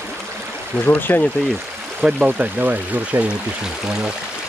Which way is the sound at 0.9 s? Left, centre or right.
Left.